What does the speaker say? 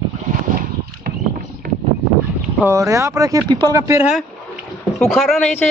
और यहाँ पर देखिए पीपल का पेड़ है, उखाड़ना नहीं चाहिए।